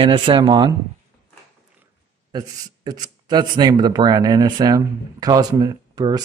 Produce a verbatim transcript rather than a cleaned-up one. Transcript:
N S M on. It's it's that's the name of the brand, N S M, Cosmic Burst.